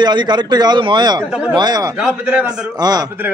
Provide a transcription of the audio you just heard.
అది కరెక్ట్ కాదు మాయా. మాయా.